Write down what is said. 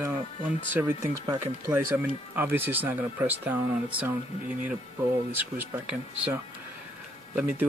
Once everything's back in place, I mean, obviously it's not going to press down on its own. You need to put all these screws back in. So let me do